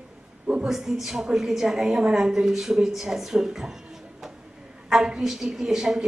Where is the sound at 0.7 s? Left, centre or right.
Centre.